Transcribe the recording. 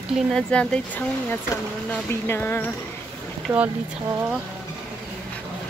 लिन जाँदैछौँ। यहाँ छ हाम्रो नबिना ट्रली छ।